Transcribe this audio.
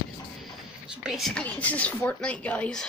So basically, this is Fortnite, guys.